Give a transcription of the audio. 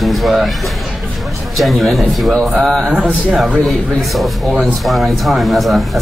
Were genuine, if you will, and that was, yeah, a really, really sort of awe-inspiring time as a